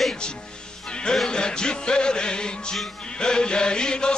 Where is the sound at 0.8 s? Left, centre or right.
Left.